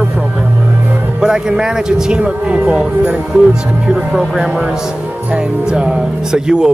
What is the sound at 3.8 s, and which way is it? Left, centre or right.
Speech, centre.